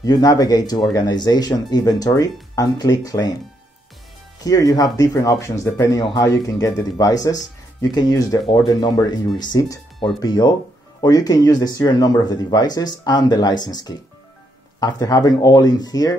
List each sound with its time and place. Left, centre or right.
0.0 s speech: centre
4.4 s speech: centre